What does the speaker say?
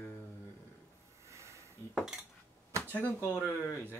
최근 거를 이제.